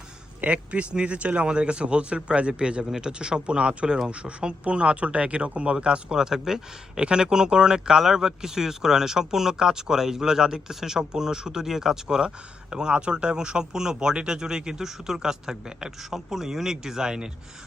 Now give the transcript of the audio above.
এক পিস নিতে চাইলে আমাদের কাছে হোলসেল প্রাইসে পেয়ে যাবেন। এটা হচ্ছে সম্পূর্ণ আঁচলের অংশ, সম্পূর্ণ আঁচলটা একই রকমভাবে কাজ করা থাকবে। এখানে কোনো কারণে কালার বা কিছু ইউজ করা হয় না, সম্পূর্ণ কাজ করা। এইগুলো যা দেখতেছেন সম্পূর্ণ সুতো দিয়ে কাজ করা এবং আঁচলটা এবং সম্পূর্ণ বডিটা জুড়েই কিন্তু সুতোর কাজ থাকবে। একটা সম্পূর্ণ ইউনিক ডিজাইনের।